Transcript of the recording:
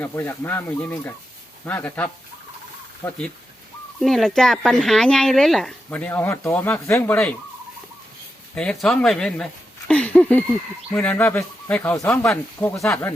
ก็บ่อยากมามื้อนี้นึงก็มากระทับ พอติด นี่ล่ะจ้าปัญหาใหญ่เลยล่ะ วันนี้เอาฮอดโตมาเซ็งบ่ได้ แต่เฮ็ดซ้อมไว้เป็นไหม มื้อนั้นว่าไปเข้าซ้อมบ้านโคกศาสตร์วัน